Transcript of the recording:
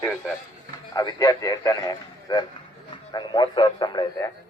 Sir. ಆ ವಿದ್ಯಾರ್ಥಿ ಹೇಳ್ತಾನೆ, ಸರ್, ನಂಗೆ 30,000 ಸಂಬಳ ಇದೆ.